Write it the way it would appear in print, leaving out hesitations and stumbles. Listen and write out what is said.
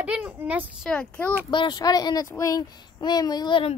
I didn't necessarily kill it, but I shot it in its wing when we let him.